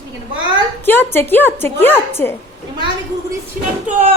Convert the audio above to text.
কি হচ্ছে, কি হচ্ছে, কি হচ্ছে? মা, আমি গুড়গুড়ি ছিলাম তো।